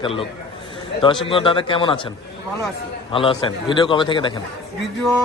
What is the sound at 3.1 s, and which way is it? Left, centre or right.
A man's voice, centre.